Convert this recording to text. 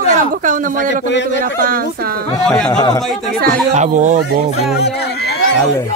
Hubieran buscado una modelo que no tuviera panza. Ah, vos. Dale.